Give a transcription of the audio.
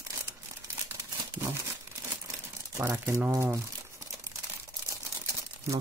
¿no? Para que no